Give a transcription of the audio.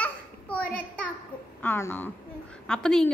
പുറത്താക്കും. ആണോ? അപ്പൊ നീ.